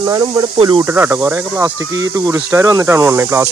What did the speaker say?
എന്നാലും ഇവിടെ പൊല്യൂട്ടഡ് ആട്ടോ. കുറേയൊക്കെ പ്ലാസ്റ്റിക് ഈ ടൂറിസ്റ്റുകാർ വന്നിട്ടാണ് കൊണ്ടേ.